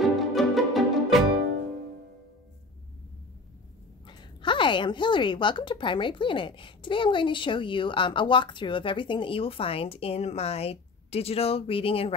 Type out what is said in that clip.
Hi, I'm Hillary. Welcome to Primary Planet. Today I'm going to show you a walkthrough of everything that you will find in my digital reading and